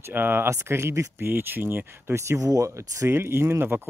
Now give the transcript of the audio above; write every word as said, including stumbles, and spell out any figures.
Аскариды в печени. То есть его цель именно вокруг.